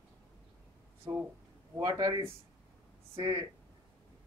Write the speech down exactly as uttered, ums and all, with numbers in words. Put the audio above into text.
So water is, say,